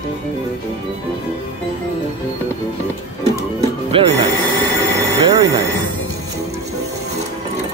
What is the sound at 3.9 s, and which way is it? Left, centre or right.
Speech, right.